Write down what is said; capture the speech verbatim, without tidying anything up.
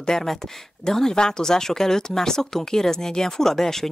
Dermedt, de a nagy változások előtt már szoktunk érezni egy ilyen fura belső.